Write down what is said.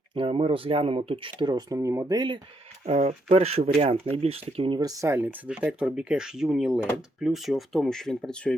Ми розглянемо тут чотири основні моделі. Перший варіант, найбільш такий універсальний, це детектор Bcash UniLED. Плюс його в тому, що він працює.